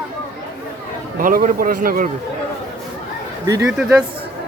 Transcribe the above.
ভালো করে পড়াশোনা করবে। ভিডিওতে জাস্ট।